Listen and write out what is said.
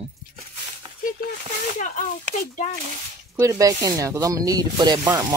Titi, I found your fake diamond. Put it back in there, because I'm going to need it for that burnt.